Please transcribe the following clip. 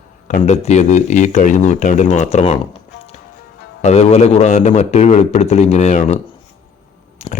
കണ്ടെത്തിയത് ഈ കഴിഞ്ഞ നൂറ്റാണ്ടിൽ മാത്രമാണ്. അതേപോലെ ഖുർആന്റെ മറ്റൊരു വെളിപ്പെടുത്തൽ ഇങ്ങനെയാണ്.